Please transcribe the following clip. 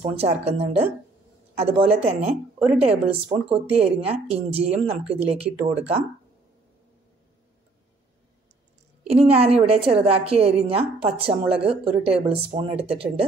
Spoon ചേർക്കുന്നുണ്ട്. അതുപോലെ തന്നെ 1 ടേബിൾ സ്പൂൺ കൊത്തി അരിഞ്ഞ ഇഞ്ചിയും നമുക്കിതിലേക്ക് ഇട്ട് കൊടുക്കാം. ഇനി ഞാനിവിടെ ചെറുതാക്കി അരിഞ്ഞ പച്ചമുളക് 1 ടേബിൾ സ്പൂൺ എടുത്തിട്ടുണ്ട്.